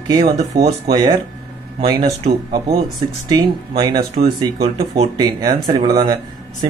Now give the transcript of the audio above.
K வந்து 4 square minus 2, அப்போது 16 minus 2 is equal to 14. Answer இவ்வளோதாங்க.